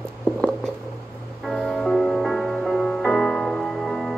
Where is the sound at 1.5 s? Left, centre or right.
Centre.